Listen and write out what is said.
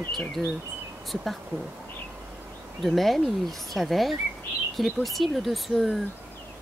De ce parcours. De même, il s'avère qu'il est possible de se